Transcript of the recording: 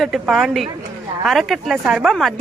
பாண்டி அறக்கட்டளை சார்பாக.